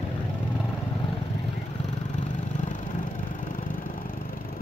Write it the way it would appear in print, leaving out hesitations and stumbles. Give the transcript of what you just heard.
(no speech)